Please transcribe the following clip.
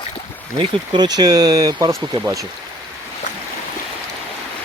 Ну, їх тут, коротше, пару штук я бачив.